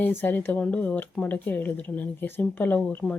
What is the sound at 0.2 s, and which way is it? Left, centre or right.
Speech, left.